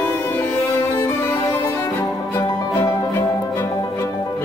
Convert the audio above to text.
(no speech)